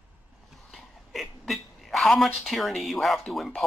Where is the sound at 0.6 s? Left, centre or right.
Centre.